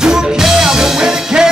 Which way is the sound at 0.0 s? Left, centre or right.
Centre.